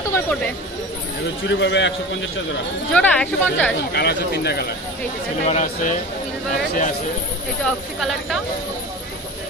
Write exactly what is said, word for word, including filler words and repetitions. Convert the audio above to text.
কত করে পড়বে? এগুলো চুড়ি পাবে একশো পঞ্চাশ টাকা জোড়া। জোড়া একশো পঞ্চাশ। কালার আছে তিনটা কালার, সিলভার আছে, সিলভার অক্সি আছে। এই যে অক্সি কালারটা।